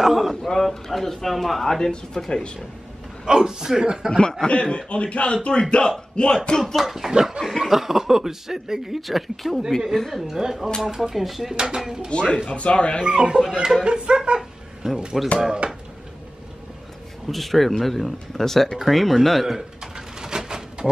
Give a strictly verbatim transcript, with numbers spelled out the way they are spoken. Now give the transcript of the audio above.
Bro, I just found my identification. Oh shit! My Kevin, on the count of three, duck. One, two, three. Oh shit, nigga, you trying to kill me? Nigga, is it nut on my fucking shit, nigga? What? Shit, I'm sorry, I ain't mean to put that there. No, what is that? Uh, Who just straight up nutted on? That's that cream or nut?